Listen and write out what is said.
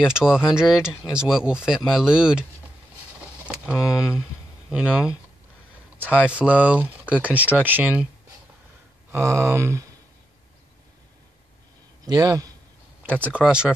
F1200 is what will fit my Lewd. You know, it's high flow, good construction. Yeah, that's a cross reference.